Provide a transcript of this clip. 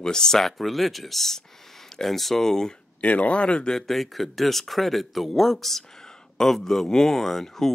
Was sacrilegious. And so in order that they could discredit the works of the one who